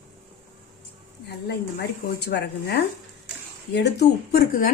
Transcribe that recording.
நல்லா இந்த மாதிரி கொதிச்சு வரக்குங்க. எடுத்து உப்பு இருக்குதான்னு.